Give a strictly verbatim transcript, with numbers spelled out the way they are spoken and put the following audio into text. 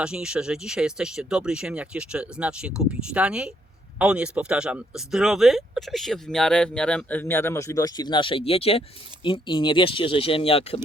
Ważniejsze, że dzisiaj jesteście dobry ziemniak jeszcze znacznie kupić taniej. A on jest, powtarzam, zdrowy, oczywiście w miarę, w miarę, w miarę możliwości w naszej diecie. I, i nie wierzcie, że ziemniak.